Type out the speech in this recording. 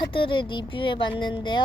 카드를 리뷰해 봤는데요.